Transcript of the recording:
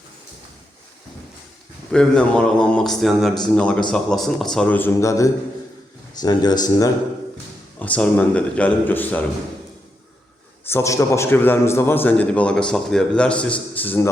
Bu evlə maraqlanmaq istəyənlər bizimlə əlaqə saxlasın. Açarı özümdədir. Zəng eləsinlər. Açar məndədir. Gəlim göstərim. Satışda başqa evlərimiz də var. Zəng edib əlaqə saxlaya bilərsiniz. Sizin də.